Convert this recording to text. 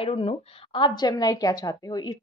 I don't know आप Gemini क्या चाहते हो।